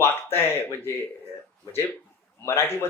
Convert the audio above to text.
वागताय म्हणजे म्हणजे मराठीमध्ये.